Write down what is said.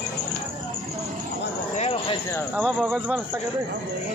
আমাৰ বৰগছজোপা সঁচাকৈ দেই।